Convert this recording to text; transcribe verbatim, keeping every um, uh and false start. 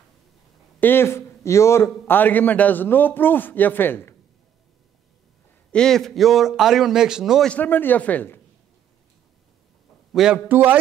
If your argument has no proof, you have failed. If your argument makes no statement, you have failed. We have two eyes.